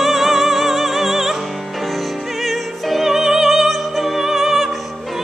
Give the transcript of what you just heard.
In fondo.